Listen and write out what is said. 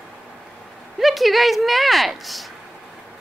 Look, you guys match.